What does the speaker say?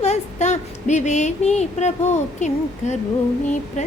ബിഭേമി പ്രഭോ കിം കരോമി.